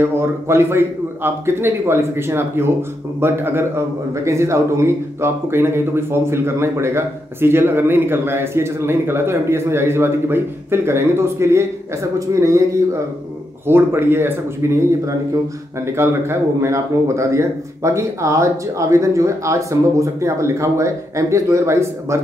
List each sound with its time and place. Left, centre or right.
0.0 s a man's voice: right
13.7 s a man's voice: right